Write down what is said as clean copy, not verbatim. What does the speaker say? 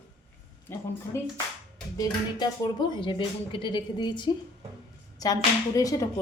এখন খালি বেগুনিটা করবো। এই যে বেগুন কেটে রেখে দিয়েছি, চান টান করে এসে এটা।